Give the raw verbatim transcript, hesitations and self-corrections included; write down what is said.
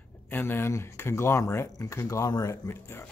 And then conglomerate, and conglomerate